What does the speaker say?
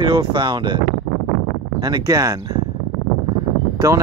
To have found it. And again, don't